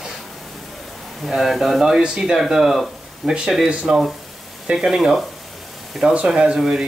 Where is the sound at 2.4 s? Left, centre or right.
Centre.